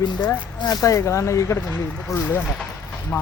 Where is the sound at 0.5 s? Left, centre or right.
Left.